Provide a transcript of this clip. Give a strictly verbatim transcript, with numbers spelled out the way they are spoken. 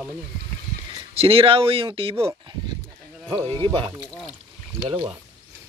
Sinira ho yung tibo. Oo, oh, yung iba. Yung dalawa.